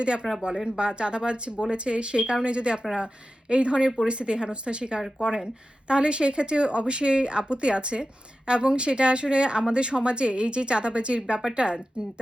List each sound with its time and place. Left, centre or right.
0.0 s speech: right